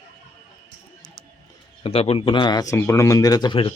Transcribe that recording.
आता आपण पुन्हा संपूर्ण मंदिराचा.